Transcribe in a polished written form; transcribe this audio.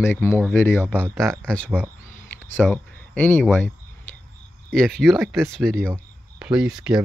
Make more video about that as well. So anyway, if you like this video, please give